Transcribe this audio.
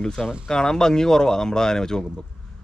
ആണ്. കാണാൻ ഭംഗി കുറവാണ് നമ്മുടെ ആനയെ വെച്ച് നോക്കുമ്പോൾ.